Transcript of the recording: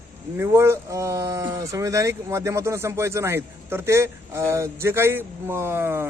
निव्वळ संवैधानिक माध्यमातून संपवायचं नाहीत, तर ते जे काही.